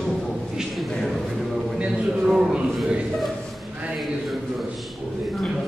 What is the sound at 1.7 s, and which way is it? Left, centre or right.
Speech, centre.